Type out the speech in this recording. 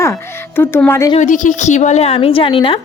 তো তোমাদের ওদিকে কী বলে আমি জানি না।